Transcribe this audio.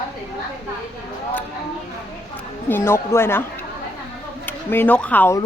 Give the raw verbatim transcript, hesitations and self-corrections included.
มีนกด้วยนะ มีนกเขา